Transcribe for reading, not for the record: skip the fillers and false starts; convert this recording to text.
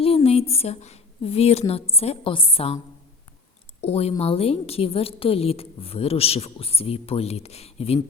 Ліниться. Вірно, це оса. Ой, маленький вертоліт вирушив у свій політ. Він